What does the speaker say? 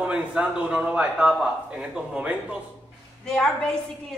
Comenzando una nueva etapa en estos momentos. They are basically